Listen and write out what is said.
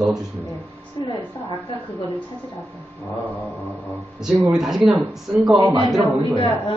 넣어주시면 돼요. 네, 슬러에서 아까 그거를 찾으라고. 지금 우리 다시 그냥 쓴 거 만들어 보는 거예요.